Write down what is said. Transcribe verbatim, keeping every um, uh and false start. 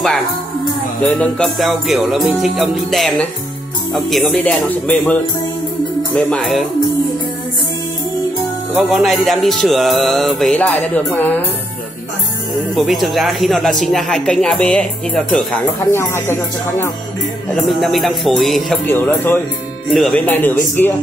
Vàng rồi nâng cấp theo kiểu là mình thích âm ly đèn này, âm tiếng âm ly đèn nó sẽ mềm hơn, mềm mại hơn. Con con này thì đang đi sửa vế lại là được mà. Bởi vì thực ra khi nó là sinh ra hai kênh a bê ấy thì là trở kháng nó khác nhau, hai kênh nó sẽ khác nhau. Thế là mình là mình đang phối theo kiểu đó thôi, nửa bên này nửa bên kia.